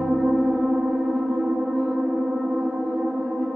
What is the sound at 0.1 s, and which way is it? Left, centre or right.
Gong, right.